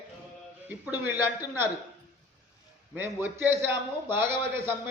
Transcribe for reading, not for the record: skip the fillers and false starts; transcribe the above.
ఇప్పుడు వీళ్ళు అంటున్నారు, మేము వచ్చేసాము భాగవత.